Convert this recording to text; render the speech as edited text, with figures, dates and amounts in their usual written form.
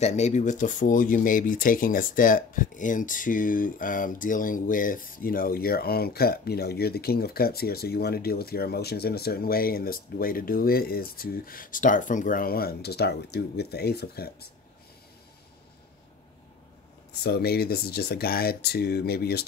That maybe with the Fool, you may be taking a step into dealing with, you know, your own cup. You know, you're the King of Cups here, so you want to deal with your emotions in a certain way. And the way to do it is to start from ground one, to start with the Ace of Cups. So maybe this is just a guide to maybe you're